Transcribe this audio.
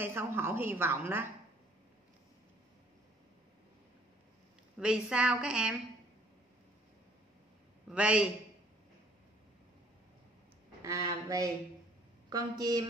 Xấu hổ hy vọng đó. Vì sao các em? Vì con chim.